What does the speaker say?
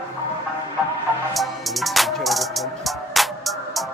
Rechargeable pump.